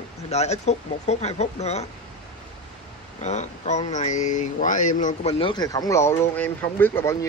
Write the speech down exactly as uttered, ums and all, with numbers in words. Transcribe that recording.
Đợi ít phút, một phút, hai phút nữa. Đó, con này quá im luôn, cái bình nước thì khổng lồ luôn, em không biết là bao nhiêu.